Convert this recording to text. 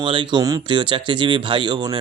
আলাইকুম প্রিয় চাকরিজীবী ভাই ও বোনেরা।